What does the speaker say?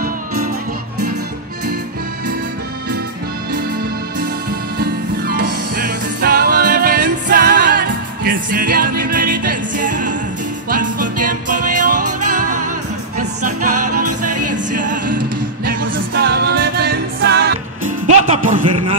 Lejos estaba de pensar que sería mi penitencia. Cuánto tiempo de horas pues sacar la experiencia. Lejos estaba de pensar. Vota por Fernando.